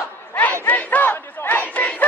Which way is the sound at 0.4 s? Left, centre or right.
Left.